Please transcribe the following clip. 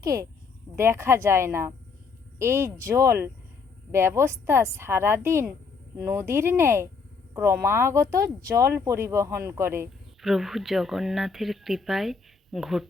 কে দেখা যায় না। এই জল ব্যবস্থা সারাদিন নদীর ন্যায় ক্রমাগত জল পরিবহন করে। প্রভু জগন্নাথের কৃপায়।